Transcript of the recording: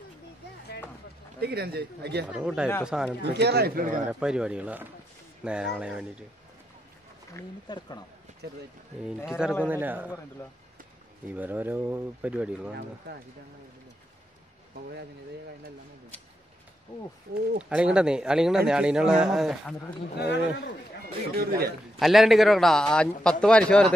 ഓരോ ടൈപ്പ് സാധനം എടുത്ത് വെച്ചിട്ട് ഓരോ പരിപാടികളാ നേരം കളയാൻ വേണ്ടിയിട്ട്. എനിക്ക് തിരക്കൊന്നുമില്ല, ഇവരോരോ പരിപാടികൾ വന്നു. അളിങ്ങണ്ടന്നേ അളിങ്ങണ്ടന്നേ അളിനുള്ള എല്ലാവരും ടിക്കറ്റ് കൊടുക്കടാ. 10 പരിശോധന.